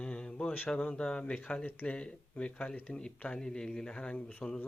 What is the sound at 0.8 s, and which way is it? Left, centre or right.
Speech, left.